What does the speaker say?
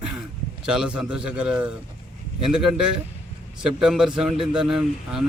చాలా సంతోషకర. ఎందుకంటే సెప్టెంబర్ 17 అని.